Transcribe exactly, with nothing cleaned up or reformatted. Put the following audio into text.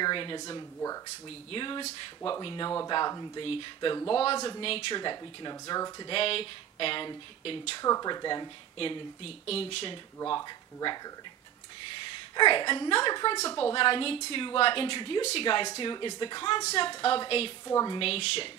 Works. We use what we know about the, the laws of nature that we can observe today and interpret them in the ancient rock record. All right, another principle that I need to uh, introduce you guys to is the concept of a formation.